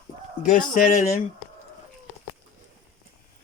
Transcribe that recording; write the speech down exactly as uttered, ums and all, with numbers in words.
Gösterelim.